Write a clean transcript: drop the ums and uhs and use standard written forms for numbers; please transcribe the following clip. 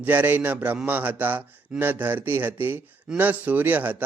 જ્યારે ન બ્રહ્મા હતા, ન ધરતી હતી, ન સૂર્ય હતા.